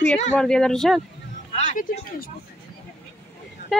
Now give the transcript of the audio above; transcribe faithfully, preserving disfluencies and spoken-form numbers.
شوية كبار ديال الرجال. لا.